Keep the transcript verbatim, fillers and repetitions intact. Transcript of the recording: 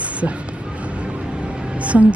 Son.